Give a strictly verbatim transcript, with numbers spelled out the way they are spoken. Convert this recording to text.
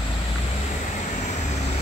(no speech)